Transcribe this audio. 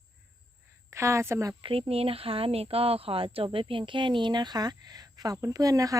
ค่ะสำหรับคลิปนี้นะคะ เมย์ก็ขอจบไว้เพียงแค่นี้นะคะ ฝากเพื่อนๆนะคะ